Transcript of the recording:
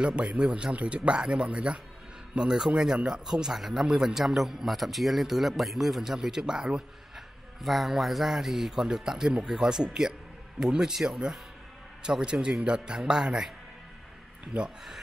Là 70% thuế trước bạ nha mọi người nhá. Mọi người không nghe nhầm đó, không phải là 50% đâu, mà thậm chí lên tới là 70% thuế trước bạ luôn. Và ngoài ra thì còn được tặng thêm một cái gói phụ kiện 40 triệu nữa cho cái chương trình đợt tháng 3 này. Đó.